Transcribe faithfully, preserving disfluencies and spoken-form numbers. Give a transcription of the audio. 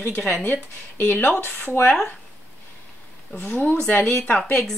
Granit. Et l'autre fois, vous allez étamper.